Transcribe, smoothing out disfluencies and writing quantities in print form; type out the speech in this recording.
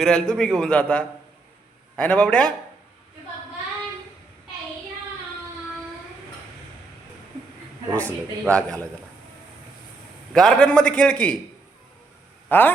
फिरायला तुम्ही घेऊन जाता आहे ना बाबड्या? रुसलं, राग आला त्याला. गार्डन मध्ये खेळ की. हा.